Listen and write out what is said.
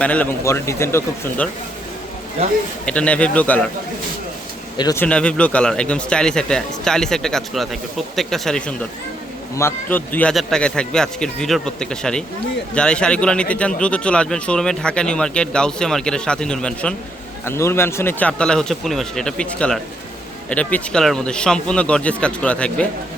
Panel এবং বডির ডিজাইনটাও খুব সুন্দর। এটা navy blue colour, এটা হচ্ছে navy blue colour, একদম স্টাইলিশ একটা কাজ করা থাকবে। প্রত্যেকটা শাড়ি সুন্দর। মাত্র 2000 টাকায় থাকবে আজকের ভিডিওর প্রত্যেকটা শাড়ি। যারা এই শাড়িগুলো নিতে চান দ্রুত চলে আসবেন শোরুমে, ঢাকা নিউ মার্কেট, গাউসিয়া মার্কেটের সাথে নূর ম্যানশন। আর নূর ম্যানশনের চারতলায় হচ্ছে পূর্ণিমা শাড়ি। এটা পিচ কালার, এটা পিচ কালারের মধ্যে সম্পূর্ণ গর্জিয়াস কাজ করা থাকবে।